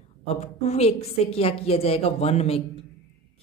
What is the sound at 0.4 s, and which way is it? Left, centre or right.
Speech, left.